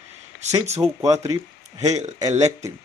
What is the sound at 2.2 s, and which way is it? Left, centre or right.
Speech, centre.